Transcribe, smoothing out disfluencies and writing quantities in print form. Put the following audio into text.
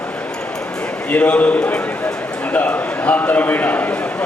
ఈరోజు ఇంత మహత్తరమైన.